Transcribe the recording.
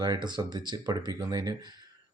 ശ്രദ്ധിച്ച് പഠിപ്പിക്കുന്നതിന്.